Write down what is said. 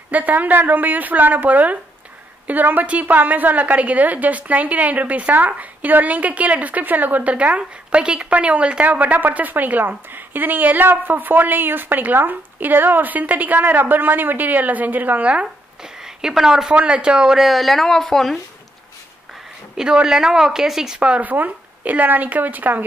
இந்த தம் டான் ரொம்ப யூஸ்ஃபுல்லான பொருள். இது ரொம்ப சீப்பாக அமேசானில் கிடைக்குது. ஜஸ்ட் 99 ருபீஸ் தான். இது ஒரு லிங்க்கு கீழே டிஸ்கிரிப்ஷனில் கொடுத்துருக்கேன். போய் கிளிக் பண்ணி உங்களுக்கு தேவைப்பட்டால் பர்ச்சேஸ் பண்ணிக்கலாம். இது நீங்கள் எல்லா ஃபோன்லேயும் யூஸ் பண்ணிக்கலாம். இது ஏதோ ஒரு சிந்தட்டிக்கான ரப்பர் மாதிரி மெட்டீரியலில் செஞ்சுருக்காங்க. இப்போ நான் ஒரு ஃபோனில் ஒரு லெனோவா ஃபோன், இது ஒரு லெனோவா K6 power phone. இதில் நான் நிற்க வச்சு காமிக்கிறேன்.